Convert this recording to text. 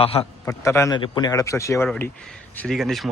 हा पत्ता राहणार आहे पुणे हडपसर शेवाळवाडी श्री गणेश.